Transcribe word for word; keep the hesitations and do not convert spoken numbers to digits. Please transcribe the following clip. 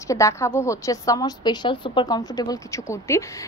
আজকে দেখাবো হচ্ছে summer special super comfortable কিছু কুর্তি।